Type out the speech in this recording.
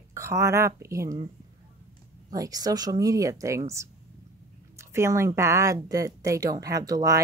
Caught up in like social media things, feeling bad that they don't have the lives.